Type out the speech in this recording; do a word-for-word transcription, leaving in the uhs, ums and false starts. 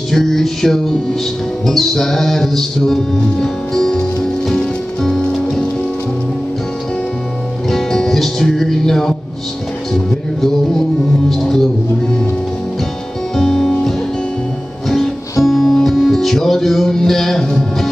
History shows one side of the story. History knows the winner goes to glory. What you're doing now.